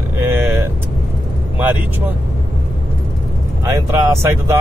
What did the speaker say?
Marítima. A saída da